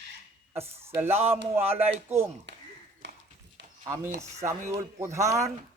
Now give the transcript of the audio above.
আসসালামু আলাইকুম। আমি সামিউল প্রধান।